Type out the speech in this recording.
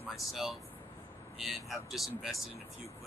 Myself and have just invested in a few equipment.